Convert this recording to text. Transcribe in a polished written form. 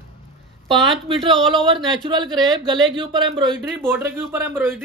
5 metre all over natural crepe, गले के ऊपर एम्ब्रॉयडरी, बॉर्डर के ऊपर एम्ब्रॉयडरी।